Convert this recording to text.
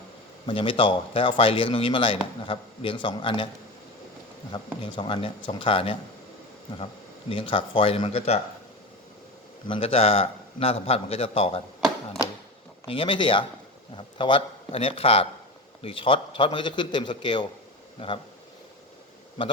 มันยังไม่ต่อแต่เอาไฟเลี้ยงตรงนี้เมื่อไหร่เนี่ยนะครับ เลี้ยงสองอันเนี้ย นะครับเลี้ยงสองอันเนี้ยสองขาเนี้ย นะครับเลี้ยงขาคอยเนี่ยมันก็จะ หน้าสัมผัสมันก็จะต่อกัน อย่างเงี้ยไม่เสียนะครับถ้าวัดอันนี้ขาดหรือช็อตช็อตมันก็จะขึ้นเต็มสเกลนะครับ